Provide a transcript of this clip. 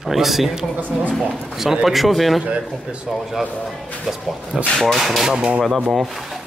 Aí sim. Só não pode chover, né? Já é com o pessoal já das portas. Das portas, vai dar bom, vai dar bom.